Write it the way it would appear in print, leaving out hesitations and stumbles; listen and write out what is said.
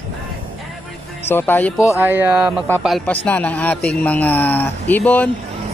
So tayo po ay magpapaalpas na ng ating mga ibon.